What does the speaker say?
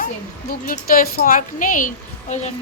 বুবলুর তো ফর্ক নেই, ওই জন্য।